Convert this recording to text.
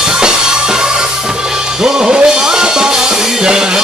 Gonna hold my body down.